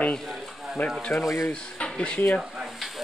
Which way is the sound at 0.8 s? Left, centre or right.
Left.